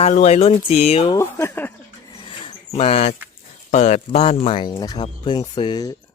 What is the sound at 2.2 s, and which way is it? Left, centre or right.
Dog, left.